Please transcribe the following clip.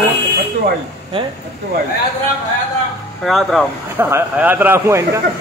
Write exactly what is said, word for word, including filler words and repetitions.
फत्तू भाई हैं, फत्तू भाई, हयात राम, हयात राम, हयात राम हुआ इनका।